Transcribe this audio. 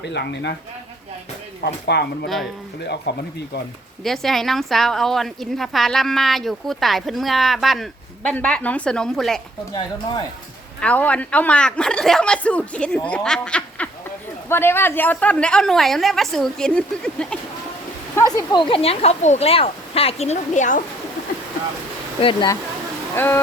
ไปหลังนี่นะ ความกว้างมันมาได้ก็เลยเอาขอบมันให้พี่ก่อน เดี๋ยวสิให้น้องสาวเอาอันอินทผลัมมาอยู่คู่ตายเพิ่นเมื่อบ้านบ้านบะน้องสนมพุ่นแหละ ต้นใหญ่ต้นน้อย เอาหมากมันแล้วมาสู่กิน อ๋อ บ่ได้ว่าสิเอาต้นได้เอาหน่วยมันได้มาสู่กิน เขาสิปลูกกันยังเขาปลูกแล้วหากินลูกเดียว เอิ้นนะเออ